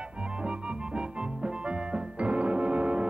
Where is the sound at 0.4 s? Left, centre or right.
Right.